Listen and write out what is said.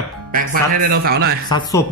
แปรงฟันให้ไดโนเสาร์หน่อย ซัดศพ